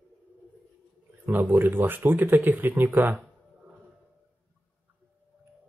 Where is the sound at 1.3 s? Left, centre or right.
Right.